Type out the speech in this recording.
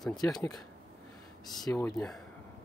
Сантехник. Сегодня.